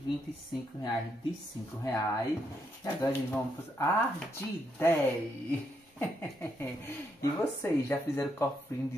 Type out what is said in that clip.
R$ 25 de R$ 5. E agora a gente vamos a de 10. E vocês já fizeram cofrinho de